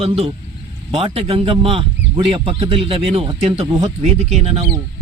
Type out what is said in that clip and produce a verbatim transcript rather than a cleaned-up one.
ಬಂದು ಬಾಟಗಂಗಮ್ಮ ಗುಡಿಯ ಪಕ್ಕದಲ್ಲಿ ನಾವೇನು ಅತ್ಯಂತ ಬೃಹತ್ ವೇದಿಕೆಯನ್ನು ನಾವು.